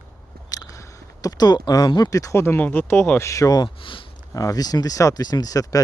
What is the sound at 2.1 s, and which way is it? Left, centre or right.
Speech, left.